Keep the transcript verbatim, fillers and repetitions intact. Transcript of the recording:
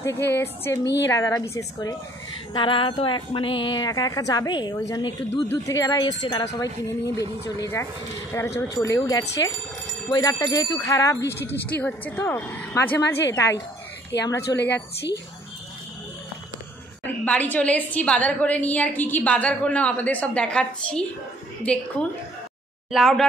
থেকে এসছে মেয়েরা যারা বিশেষ করে, তারা তো এক মানে একা একা যাবে, ওই জন্য একটু দূর দূর থেকে যারা এসছে তারা সবাই কিনে নিয়ে বেরিয়ে চলে যায়। তারা চলে চলেও গেছে। ওয়েদারটা যেহেতু খারাপ, বৃষ্টি টিষ্টি হচ্ছে তো মাঝে মাঝে, তাই এই আমরা চলে যাচ্ছি। বাড়ি চলে এসেছি বাজার করে নিয়ে। আর কি কি বাজার করলাম আপনাদের সব দেখাচ্ছি, দেখুন। লাউ।